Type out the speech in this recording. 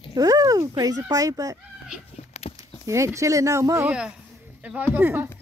Ooh, crazy Piper. You ain't chilling no more. Yeah. If I go fast.